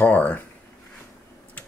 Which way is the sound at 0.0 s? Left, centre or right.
Left.